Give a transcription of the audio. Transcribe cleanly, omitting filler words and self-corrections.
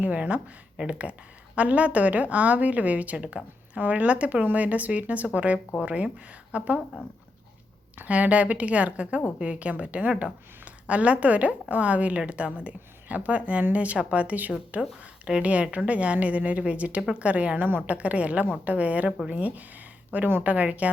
വേണം എടുക്കാൻ. അല്ലാത്തവർ ആവിയിൽ വേവിച്ചെടുക്കാം. വെള്ളത്തിൽ പുഴുങ്ങുമ്പോൾ ഇതിന്റെ സ്വീറ്റ്നെസ് കുറേ കുറയും. അപ്പം ഡയബറ്റിക്കാർക്കൊക്കെ ഉപയോഗിക്കാൻ പറ്റും കേട്ടോ. അല്ലാത്തവർ ആവിയിലെടുത്താൽ മതി. അപ്പോൾ ഞാൻ ചപ്പാത്തി ചുട്ടു റെഡി ആയിട്ടുണ്ട്. ഞാൻ ഇതിനൊരു വെജിറ്റബിൾ കറിയാണ്, മുട്ടക്കറിയല്ല. മുട്ട വേറെ പുഴുങ്ങി ഒരു മുട്ട കഴിക്കാൻ.